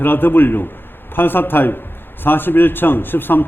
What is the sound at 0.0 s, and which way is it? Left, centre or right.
A man's voice, left.